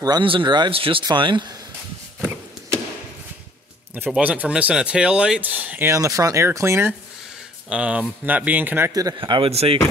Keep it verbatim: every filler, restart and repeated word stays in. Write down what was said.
Runs and drives just fine. If it wasn't for missing a taillight and the front air cleaner um, not being connected, I would say you could